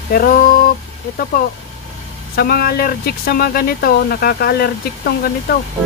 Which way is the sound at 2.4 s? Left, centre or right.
Left.